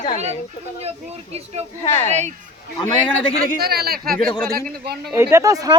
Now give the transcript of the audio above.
আমরা এখানে দেখি দেখি ভিডিওটা করে দেখি। এইটা তো।